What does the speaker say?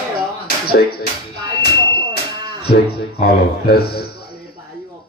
Cek. Cek, halo, tes.